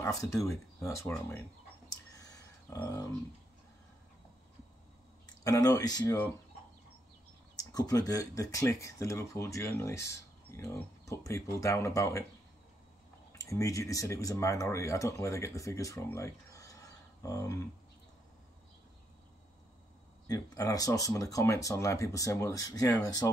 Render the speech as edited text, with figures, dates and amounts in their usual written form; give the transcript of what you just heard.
Have to do it. That's what I mean. And I noticed, you know, a couple of the Clic, the Liverpool journalists, you know, put people down about it. Immediately said it was a minority. I don't know where they get the figures from, like. You know, and I saw some of the comments online, people saying, well, yeah, it's all